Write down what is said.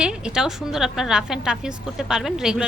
এটাও সুন্দর, আপনার rough and tough use করতে পারবেন রেগুলার।